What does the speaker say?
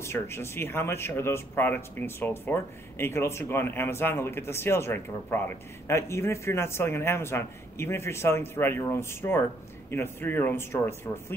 Search and see how much are those products being sold for. And you could also go on Amazon and look at the sales rank of a product. Now, even if you're not selling on Amazon, even if you're selling throughout your own store, through your own store, through a flea